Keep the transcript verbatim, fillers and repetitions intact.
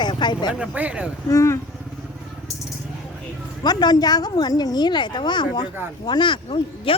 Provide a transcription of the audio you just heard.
แบบใครแบบ เหมือนกันเป๊ะเลย อืม วัดดอนยาก็เหมือนอย่างนี้แหละ แต่ว่าหัวหัวหน้าเขาเยอะ